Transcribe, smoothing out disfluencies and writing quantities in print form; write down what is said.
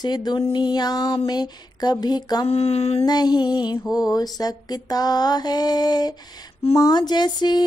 दुनिया में कभी कम नहीं हो सकता है। माँ जैसी।